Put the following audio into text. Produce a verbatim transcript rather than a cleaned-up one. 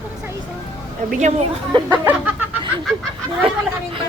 Eh, bigyan mo ko.